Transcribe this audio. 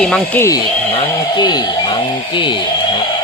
Monkey Monkey Monkey นะฮะ